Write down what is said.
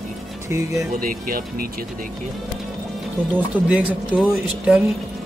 ठीक है, वो देखिए आप नीचे से देखिए। तो दोस्तों देख सकते हो इस टाइम।